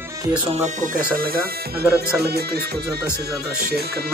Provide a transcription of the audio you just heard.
कि ये सॉन्ग आपको कैसा लगा। अगर अच्छा लगे तो इसको ज़्यादा से ज़्यादा शेयर करना।